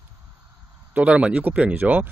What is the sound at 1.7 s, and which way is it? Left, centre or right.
Speech, right.